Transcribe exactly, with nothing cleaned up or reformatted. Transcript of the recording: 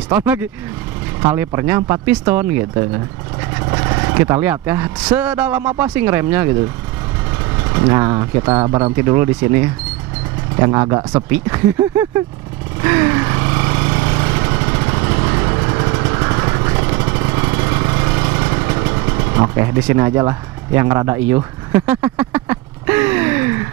Piston lagi. Kalipernya empat piston gitu. Kita lihat ya sedalam apa sih ngeremnya gitu. Nah, kita berhenti dulu di sini yang agak sepi. Oke, di sini aja lah yang rada iuh.